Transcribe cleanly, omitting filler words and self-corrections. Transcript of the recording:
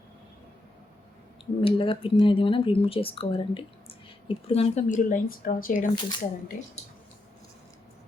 మెల్లగా పిన్ అనేది మనం రిమూవ్ చేసుకోవాలండి. ఇప్పుడు కనుక మీరు లైన్స్ డ్రా చేయడం చూసారంటే.